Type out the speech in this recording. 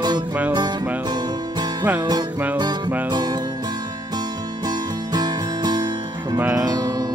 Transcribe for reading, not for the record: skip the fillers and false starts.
Chmel, chmel, chmel, chmel, chmel. Chmel.